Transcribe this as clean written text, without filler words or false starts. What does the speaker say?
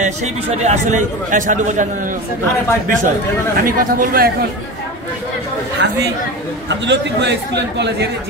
সেই বিষয়টি আসলে সাধুবাদ জানানোর বিষয়। আমি কথা বলবো এখন হাজী আব্দুল লতিফ ভূঁইয়া স্কুল অ্যান্ড কলেজের।